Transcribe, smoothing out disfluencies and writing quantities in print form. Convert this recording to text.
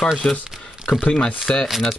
Cards just complete my set, and that's